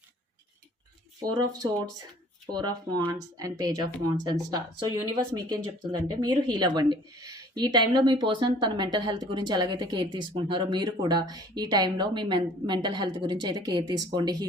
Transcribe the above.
Four of Swords, Four of Wands and Page of Wands and Star. So universe మీకేం చెప్తుందంటే మీరు heal అవ్వండి. ఈ టైంలో మీ పర్సన్ తన మెంటల్ హెల్త్ గురించి ఎలాగైతే కేర్ తీసుకుంటున్నారో మీరు కూడా ఈ టైంలో మీ మెంటల్ హెల్త్ గురించి అయితే కేర్ తీసుకోండి.